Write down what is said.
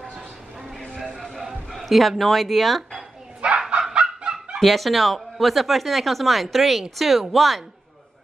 You have no idea? Yes or no? What's the first thing that comes to mind? 3, 2, 1.